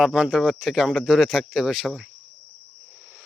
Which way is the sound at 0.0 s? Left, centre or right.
Centre.